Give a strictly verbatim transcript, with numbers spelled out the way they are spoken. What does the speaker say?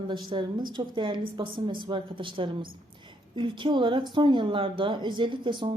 Vatandaşlarımız, çok değerli basın mensubu arkadaşlarımız. Ülke olarak son yıllarda, özellikle son